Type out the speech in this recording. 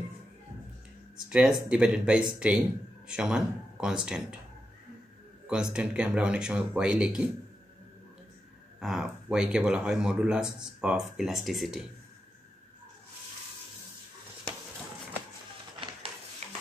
Stress divided by strain সমান constant. কনস্ট্যান্টকে আমরা অনেক সময় ওয়াই লিখি, ওয়াইকে বলা হয় modulus of elasticity.